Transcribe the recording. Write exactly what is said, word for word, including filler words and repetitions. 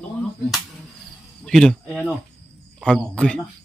Sige daw. Ayan o. Agoy.